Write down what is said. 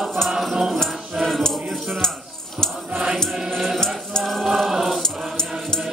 Panu naszemu. Jeszcze raz. Oddajmy wesoło, kłaniajmy.